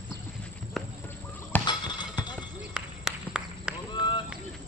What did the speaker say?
Over.